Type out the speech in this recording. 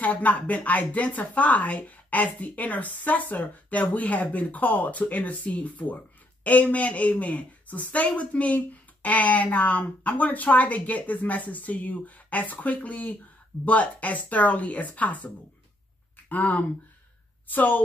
Have not been identified as the intercessor that we have been called to intercede for. Amen, amen. So stay with me, and I'm going to try to get this message to you as quickly but as thoroughly as possible. So